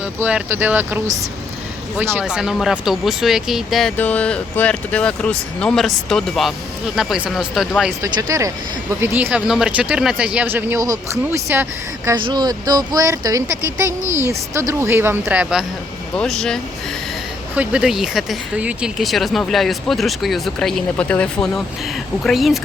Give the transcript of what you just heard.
Пуерто де ла Крус. Дізналася номер автобусу, який йде до Пуерто де ла Крус, номер 102. Тут написано 102 і 104, бо під'їхав номер 14, я вже в нього пхнуся, кажу, до Пуерто. Він такий, та ні, 102 вам треба. Боже, хоч би доїхати. Стою, тільки що розмовляю з подружкою з України по телефону. Українською.